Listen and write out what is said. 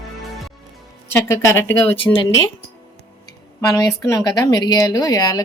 చక్కగా కరెక్ట్గా వచ్చిందండి. మనం వేసుకున్నాం కదా మిరియాలు,